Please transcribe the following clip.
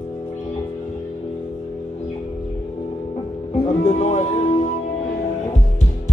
Have a good night.